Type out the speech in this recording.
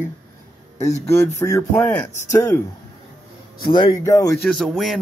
is good for your plants too. So there you go. It's just a win.